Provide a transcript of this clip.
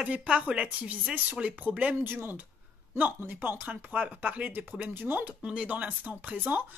Pas relativisé sur les problèmes du monde. Non, on n'est pas en train de parler des problèmes du monde, on est dans l'instant présent.